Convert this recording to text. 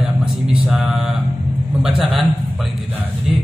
Ya, masih bisa membaca kan paling tidak. Jadi.